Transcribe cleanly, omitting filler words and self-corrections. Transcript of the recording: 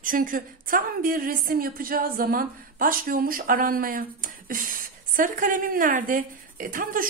Çünkü tam bir resim yapacağı zaman başlıyormuş aranmaya. Üf, sarı kalemim nerede? Tam da